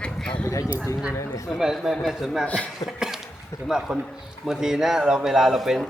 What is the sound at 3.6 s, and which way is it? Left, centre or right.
A man's voice, centre.